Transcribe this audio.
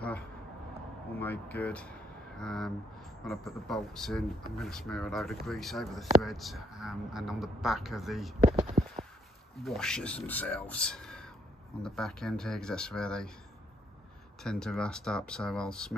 All made good. When I put the bolts in, I'm going to smear a load of grease over the threads and on the back of the washers themselves, on the back end here, because that's where they tend to rust up. So I'll smear.